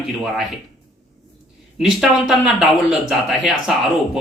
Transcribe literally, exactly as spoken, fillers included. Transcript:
गिरवर आहे. निष्ठावंतांना डावललं जात आहे असा आरोप.